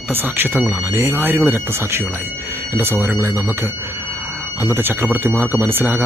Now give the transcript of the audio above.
രക്തസാക്ഷിത്വങ്ങളാണ്. അനേകായിരങ്ങൾ രക്തസാക്ഷികളായി. എന്റെ സഹോദരങ്ങളെ, നമുക്ക് അന്നത്തെ ചക്രവർത്തിമാർക്ക് മനസ്സിലാകാ.